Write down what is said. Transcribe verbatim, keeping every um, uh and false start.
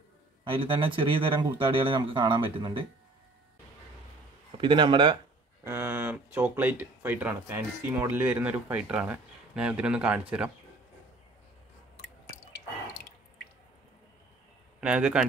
അതിൽ തന്നെ ചെറിയ തരം കൂത്താടികൾ നമുക്ക് കാണാൻ പറ്റുന്നുണ്ട്. അപ്പോൾ ഇത് നമ്മുടെ ചോക്ലേറ്റ് ഫൈറ്ററാണ്, ഫാൻസി മോഡലിൽ വരുന്നൊരു ഫൈറ്ററാണ്. ഞാൻ ഇതിനൊന്ന് കാണിച്ചു തരാം. ഞാനിത്.